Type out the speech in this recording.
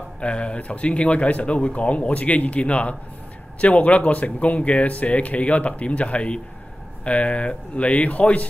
頭先傾開偈時候都會講我自己嘅意見啦嚇，即係我覺得個成功嘅社企嘅一個特點就係你開始。